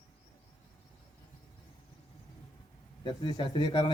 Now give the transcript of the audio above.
त्याचं जे शास्त्रीय कारण.